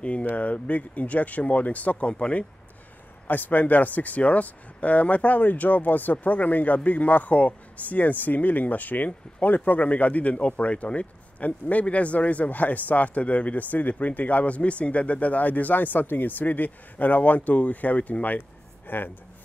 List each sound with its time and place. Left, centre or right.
0.0 s a sound: left
0.4 s speech: left
3.3 s speech: left
18.9 s speech: left